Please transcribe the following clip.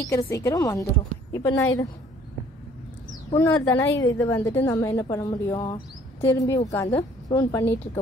சீக்கிரம் சீக்கிரம் வந்துடும். இப்போ நான் இது இன்னொரு தானே இது வந்துட்டு நம்ம என்ன பண்ண முடியும், திரும்பி உட்காந்து ப்ரூன் பண்ணிகிட்ருக்க.